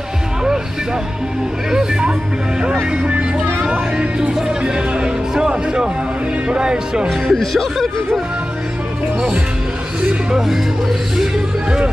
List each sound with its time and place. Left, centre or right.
1.7 s speech: centre
3.6 s music: right
7.1 s speech: centre
10.3 s speech: centre